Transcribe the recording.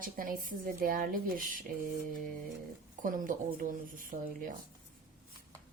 Gerçekten eşsiz ve değerli bir konumda olduğunuzu söylüyor.